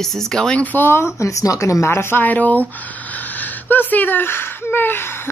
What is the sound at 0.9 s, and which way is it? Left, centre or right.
Speech, left.